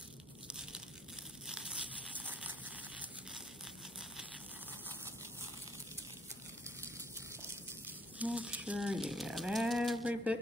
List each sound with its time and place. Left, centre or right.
0.5 s tearing: centre
1.5 s a sound: centre
6.6 s gush: centre
8.2 s speech: centre